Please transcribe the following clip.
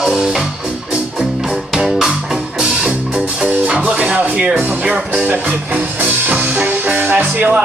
I'm looking out here from your perspective. I see a lot.